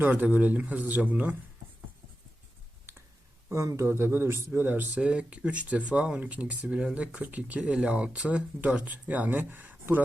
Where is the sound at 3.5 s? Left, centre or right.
Right.